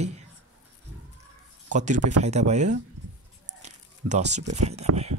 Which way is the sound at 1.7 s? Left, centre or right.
Right.